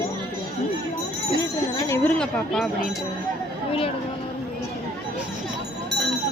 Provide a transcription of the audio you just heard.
நின்றுட்டு இருந்தேன்னா நிவருங்க பாப்பா அப்படின்றாங்க. வீடியோ எடுக்கிறோம்.